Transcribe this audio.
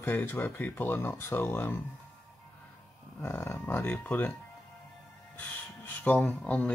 Page where people are not so, how do you put it, strong on